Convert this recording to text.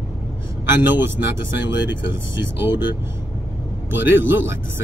I know it's not the same lady because she's older, but it looked like the same.